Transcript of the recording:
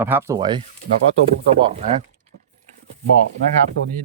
สภาพสวย แล้วก็ตัวบุงตัวเบาะนะ เบาะนะครับ ตัวนี้